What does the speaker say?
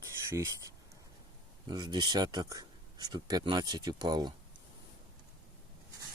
Шість. Ну, з десяток, штук 15 упало.